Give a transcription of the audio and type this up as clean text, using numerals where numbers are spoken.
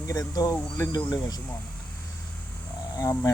എന്തോ ഉള്ളിന്റെ ഉള്ളിൽ വിഷമമാണ് അമ്മ.